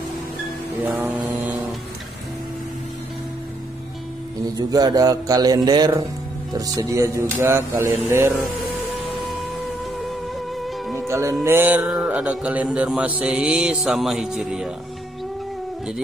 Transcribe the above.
Yang ini juga ada kalender, tersedia juga kalender. Ini kalender, ada kalender Masehi sama Hijriah. Jadi